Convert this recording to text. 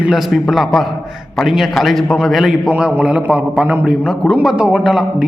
Class பீப்புளெலாம் அப்பா படிங்க, college போங்க, வேலைக்கு போங்க, உங்களால் பண்ண முடியும்னா குடும்பத்தை ஓட்டலாம்.